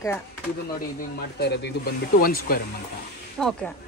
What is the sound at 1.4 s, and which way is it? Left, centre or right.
Speech, left.